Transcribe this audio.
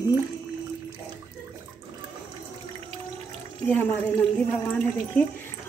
ये हमारे नंदी भगवान है। देखिए।